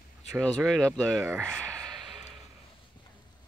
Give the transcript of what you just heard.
Trail's right up there.